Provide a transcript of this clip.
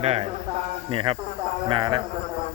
ได้ นี่ครับ มาแล้ว